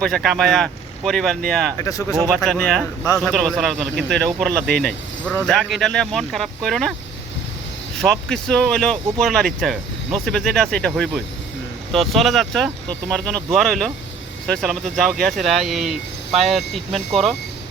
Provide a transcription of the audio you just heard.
পয়সা কামায়া পরিবার নিয়ে বউ একটা সুখে সংসার থাকবো, বাচ্চা নিয়ে সুন্দরভাবে ভালো থাকবো বলে। চলার জন্য, কিন্তু এটা উপরওয়ালা দেই নাই। উপরওয়ালা যাক, এটা নিয়ে মন খারাপ করো না, সব কিছু হইলো উপরওয়ালার ইচ্ছা, নসিবে যেটা আছে এটা হইবই। তো চলে যাচ্ছ, তো তোমার জন্য দোয়া রইলো, সহি সালামতে যাও, গিয়া সেরা এই পায়ের ট্রিটমেন্ট করো।